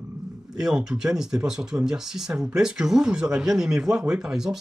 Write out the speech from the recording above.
Et en tout cas, n'hésitez pas surtout à me dire si ça vous plaît, ce que vous, vous aurez bien aimé voir. Oui, par exemple,